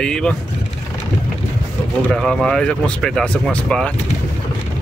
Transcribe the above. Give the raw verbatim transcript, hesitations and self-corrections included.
Eu vou gravar mais alguns pedaços, algumas partes.